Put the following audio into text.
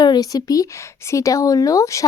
Recipe, সেটা হলো।